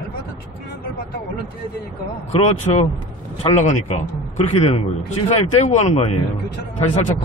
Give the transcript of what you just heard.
밟아도 조그만 밟았다고 얼른 떼야 되니까. 그렇죠. 잘 나가니까. 그렇게 되는 거죠. 심사님 떼고 가는 거 아니에요. 교차로 다시 살짝.